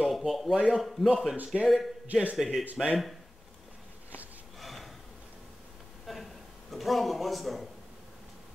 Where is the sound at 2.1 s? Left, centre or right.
Right.